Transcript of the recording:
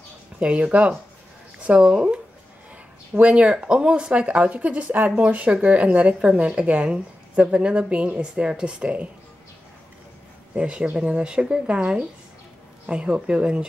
There you go. So when you're almost like out, you could just add more sugar and let it ferment again. The vanilla bean is there to stay. There's your vanilla sugar, guys. I hope you enjoy.